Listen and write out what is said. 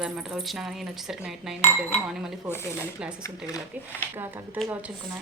అనమాట. వచ్చినా కానీ నేను వచ్చేసరికి నైట్ 9 అవుతుంది. మార్నింగ్ మళ్ళీ 4కి వెళ్ళాలి, క్లాసెస్ ఉంటాయి వీళ్ళకి. ఇంకా తగ్గుతుంది కావచ్చు అనుకున్నా.